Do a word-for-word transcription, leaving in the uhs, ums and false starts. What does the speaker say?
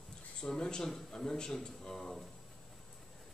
So I mentioned, I mentioned uh,